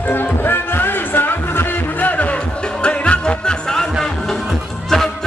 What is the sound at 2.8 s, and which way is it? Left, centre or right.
Music, left.